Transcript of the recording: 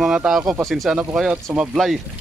Mga tao ko, pasensya na po kayo at sumablay.